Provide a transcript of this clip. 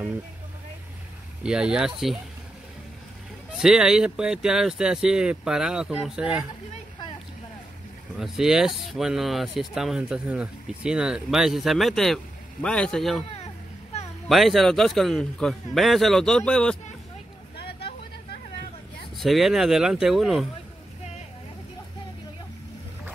Y allá sí. Sí, ahí se puede tirar usted así parado, como sea. Así es, bueno, así estamos entonces en las piscinas. Vaya, si se mete, váyase yo. Váyanse los dos váyanse los dos huevos. Se viene adelante uno.